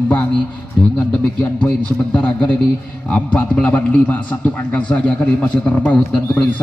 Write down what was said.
Bangi. Dengan demikian poin sementara kali ini 4 melawan 5, satu angka saja kali ini masih terpaut dan kembali.